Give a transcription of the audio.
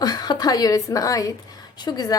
Hatay yöresine ait şu güzel.